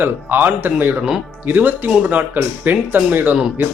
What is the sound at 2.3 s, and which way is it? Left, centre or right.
Speech, right.